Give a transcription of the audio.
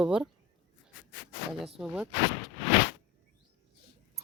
बरोबर माझ्यासोबत.